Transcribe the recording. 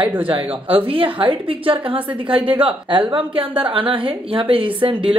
Hide हो जाएगा। अभी ये हाइड पिक्चर कहाँ से दिखाई देगा, एल्बम के अंदर आना है, यहाँ पे रिसेंट डिलीट।